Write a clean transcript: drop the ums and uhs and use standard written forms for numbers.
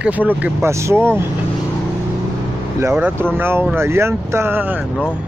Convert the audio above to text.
¿Qué fue lo que pasó? ¿Le habrá tronado una llanta? No.